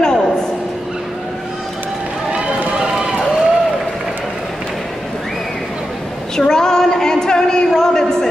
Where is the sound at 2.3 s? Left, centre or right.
Right.